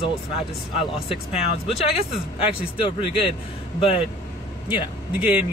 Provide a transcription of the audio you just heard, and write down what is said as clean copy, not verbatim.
And I lost 6 pounds, which I guess is actually still pretty good, but you know, you gain.